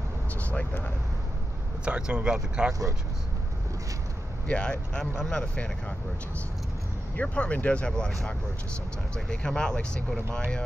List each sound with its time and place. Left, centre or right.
0.3 s speech: left
1.9 s speech: centre
4.5 s speech: centre
7.2 s speech: left